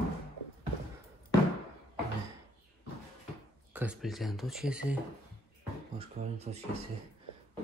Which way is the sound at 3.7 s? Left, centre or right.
Centre.